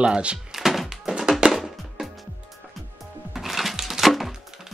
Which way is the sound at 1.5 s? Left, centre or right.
Centre.